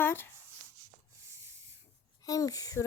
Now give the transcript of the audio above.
Var. Hem şuraya.